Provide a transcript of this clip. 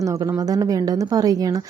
നോക്കണം, അതാണ് വേണ്ടതെന്ന് പറയുകയാണ്.